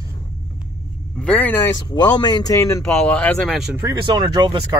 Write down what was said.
Very nice, well-maintained Impala. As I mentioned, previous owner drove this car.